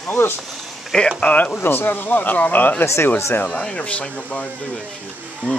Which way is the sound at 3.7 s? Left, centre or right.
Left.